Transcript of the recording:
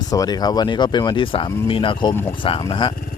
สวัสดีครับ วันนี้ก็เป็นวันที่ 3 มีนาคม 63 นะฮะ